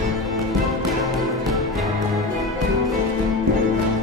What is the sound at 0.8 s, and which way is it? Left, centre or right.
Music, centre.